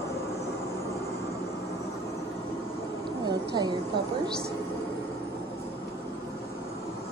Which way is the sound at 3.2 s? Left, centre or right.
Centre.